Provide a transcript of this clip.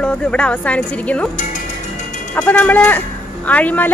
Vlog ഇവിടെ അവസാനിച്ചിരിക്കുന്നു. അപ്പോൾ നമ്മൾ ആഴിമല